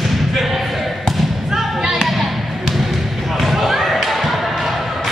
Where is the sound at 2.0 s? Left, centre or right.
Centre.